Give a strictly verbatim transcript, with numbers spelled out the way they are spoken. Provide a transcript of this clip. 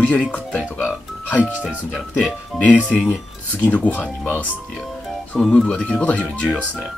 理やり食ったりとか廃棄したりするんじゃなくて、冷静に次のご飯に回すっていう、そのムーブができることは非常に重要ですね。